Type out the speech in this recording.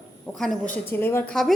ওখানে বসেছিল, এবার খাবে।